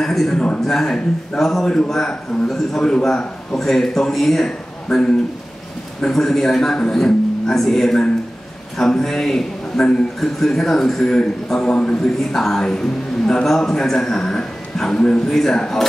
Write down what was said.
ให้ติดถนนใช่ แล้วก็เข้าไปดูว่าผังเมืองก็คือเข้าไปดูว่าโอเค ตรงนี้เนี่ยมันควรจะมีอะไรมากกว่านั้นอย่าง RCA มันทำให้มันคือคืนแค่ตอนกลางคืนตอนกลางวันเป็นพื้นที่ตาย แล้วก็พยายามจะหาผังเมืองเพื่อที่จะเอา